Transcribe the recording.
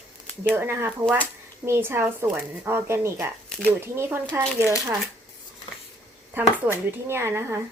เยอะนะคะ เพราะว่ามีชาวสวนออร์แกนิกอะอยู่ที่นี่ค่อนข้างเยอะค่ะ ทำสวนอยู่ที่เนี่ยนะคะ